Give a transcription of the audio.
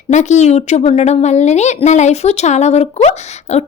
నాకు ఈ యూట్యూబ్ ఉండడం వల్లనే నా లైఫ్ చాలా వరకు.